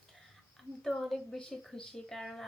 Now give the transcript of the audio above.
আমি তো অনেক বেশি খুশি, কারণ।